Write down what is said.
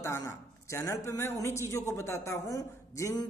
बताना। चैनल पे मैं उन्हीं चीजों को बताता हूं जिन।